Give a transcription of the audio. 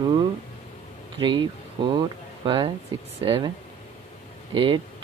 2 3 4 5 6 7 8.